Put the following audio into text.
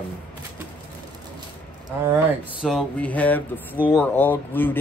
All right, so we have the floor all glued